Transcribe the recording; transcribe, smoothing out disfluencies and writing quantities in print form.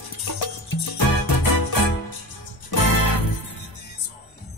(no speech)